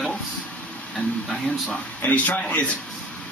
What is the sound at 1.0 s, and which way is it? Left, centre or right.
A man's voice, left.